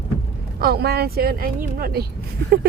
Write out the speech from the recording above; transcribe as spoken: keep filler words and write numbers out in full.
ออกมาเชิญไอ้ยิ้มรถดิ